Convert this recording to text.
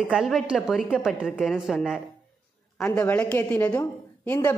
கல்வெட்டில் பொறிக்கப்பட்டிருக்குன்னு சொன்னார். அந்த விளக்கேத்தினதும் இந்த